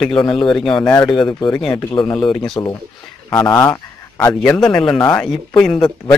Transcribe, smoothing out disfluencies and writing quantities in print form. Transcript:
Kilo நெல் வரைக்கும், நேரடி விதைப்பு வரைக்கும் 8 கிலோ நெல் வரைக்கும் சொல்லுவோம். ஆனால் அது எந்த நெல்லுன்னா இப்போ இந்த